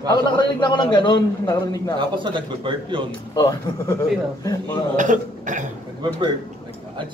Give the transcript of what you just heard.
Ako nakarinig na ako ng ganun. Nakarinig na ako. Tapos na nagbe-burp yun. Oh. Sino? Nagbe-burp.